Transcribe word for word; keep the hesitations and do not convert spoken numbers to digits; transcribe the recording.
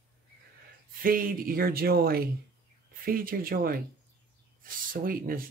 Feed your joy. Feed your joy. The sweetness.